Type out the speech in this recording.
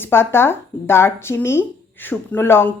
পাতা, দারচিনি, শুকনো লঙ্কা।